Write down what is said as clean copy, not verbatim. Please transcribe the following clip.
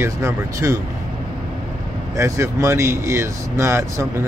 Is number two. As if money is not something.